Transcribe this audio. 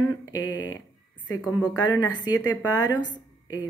Se convocaron a 7 paros.